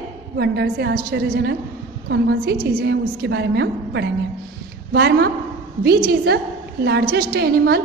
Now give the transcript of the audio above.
Wonder से आश्चर्यजनक कौन कौन सी चीज़ें हैं उसके बारे में हम पढ़ेंगे। Warm up, which is the largest animal?